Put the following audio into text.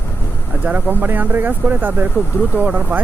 আর যারা কোম্পানির আন্ডারে কাজ করে তাদের খুব দ্রুত অর্ডার পায়।